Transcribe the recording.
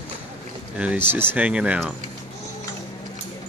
And he's just hanging out.